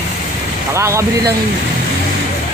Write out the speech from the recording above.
Makakabili ng.